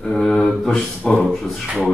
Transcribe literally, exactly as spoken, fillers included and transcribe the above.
Dość sporo przez szkołę.